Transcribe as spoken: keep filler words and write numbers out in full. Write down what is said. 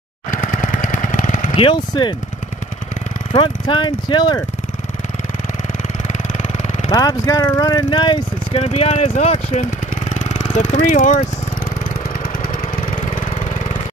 Gilson, front tine tiller. Bob's got it running nice. It's gonna be on his auction. It's a three horse.